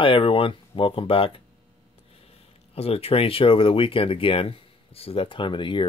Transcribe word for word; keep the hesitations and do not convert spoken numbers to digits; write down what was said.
Hi everyone, welcome back. I was at a train show over the weekend again. This is that time of the year.